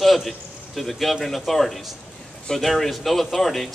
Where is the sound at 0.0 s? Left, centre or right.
Centre.